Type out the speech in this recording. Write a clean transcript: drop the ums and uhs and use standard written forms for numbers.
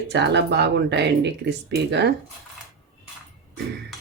చాలా బాగుంటాయండి క్రిస్పీగా.